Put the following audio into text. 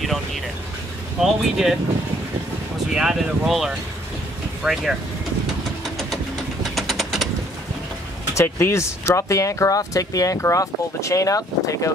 You don't need it. All we did was we added a roller right here. Take these, drop the anchor off, take the anchor off, pull the chain up, take out